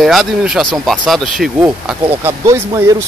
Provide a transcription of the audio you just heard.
A administração passada chegou a colocar dois banheiros